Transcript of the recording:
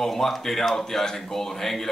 Matti Rautiaisen koulun.